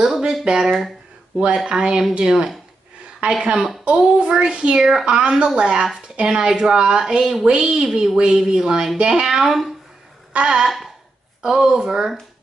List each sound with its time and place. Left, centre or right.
0.0 s a sound: centre
1.4 s speech: centre
3.2 s a child's voice: right; by 12.1 s centre